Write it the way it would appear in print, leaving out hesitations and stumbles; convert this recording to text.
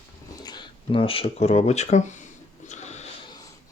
Наша коробочка.